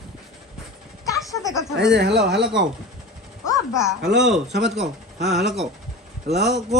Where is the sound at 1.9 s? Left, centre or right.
Right.